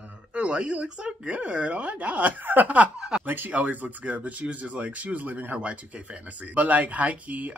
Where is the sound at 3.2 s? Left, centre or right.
Right.